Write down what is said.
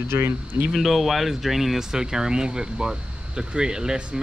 Drain. Even though while it's draining you still can remove it, but to create less